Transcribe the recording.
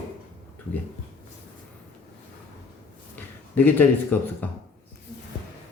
두 개. 네 개짜리 있을까 없을까?